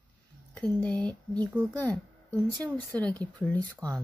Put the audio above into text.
근데 미국은 음식물 쓰레기 분리수거 안.